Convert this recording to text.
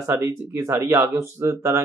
सारी की सारी आके उस तरह।